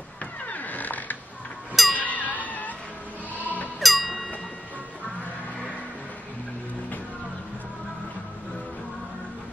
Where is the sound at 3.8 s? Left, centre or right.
Centre.